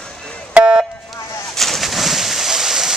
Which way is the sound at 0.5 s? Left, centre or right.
Right.